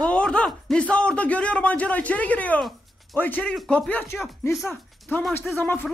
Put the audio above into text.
Orada. Nisa orada görüyorum, Angela içeri giriyor. O içeri kapıyı açıyor. Nisa tam açtığı zaman fırla.